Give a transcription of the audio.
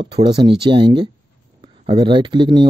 थोड़ा सा नीचे आएंगे, अगर राइट क्लिक नहीं।